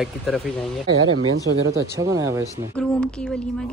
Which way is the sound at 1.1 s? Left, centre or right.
Right.